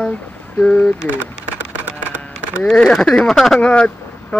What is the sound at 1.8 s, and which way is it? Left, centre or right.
Music, right.